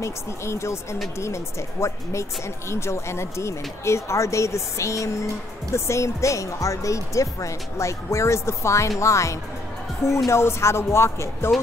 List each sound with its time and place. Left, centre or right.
0.0 s speech: left